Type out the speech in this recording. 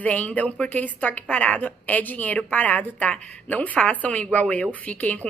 Vendam, porque estoque parado é dinheiro parado, tá? Não façam igual eu, fiquem com